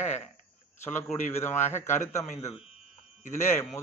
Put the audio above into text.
சொல்லக்கூடிய விதமாக கருத்தமைந்தது. இதிலே.